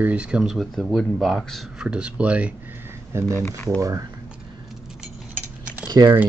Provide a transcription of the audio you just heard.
Series comes with the wooden box for display, and then for carrying.